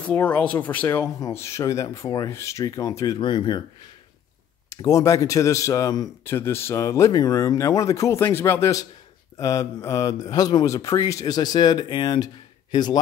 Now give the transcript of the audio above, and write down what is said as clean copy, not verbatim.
Floor also for sale. I'll show you that before I streak on through the room here. Going back into this living room. Now, one of the cool things about this, the husband was a priest, as I said, and his